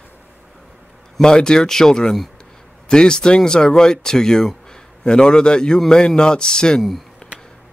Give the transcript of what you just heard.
My dear children, these things I write to you in order that you may not sin.